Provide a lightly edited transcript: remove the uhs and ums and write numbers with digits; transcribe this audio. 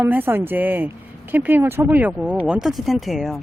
해서 이제 캠핑을 쳐보려고 원터치 텐트예요.